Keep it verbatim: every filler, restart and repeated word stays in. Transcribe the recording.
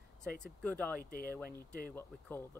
So it's a good idea when you do what we call the